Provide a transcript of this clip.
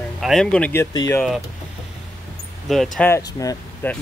I am going to get the attachment that